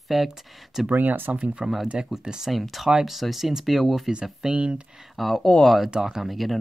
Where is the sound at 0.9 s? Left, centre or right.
Right.